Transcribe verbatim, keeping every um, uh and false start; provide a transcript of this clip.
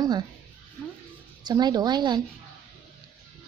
Hả? Xong lấy đũa ấy lên.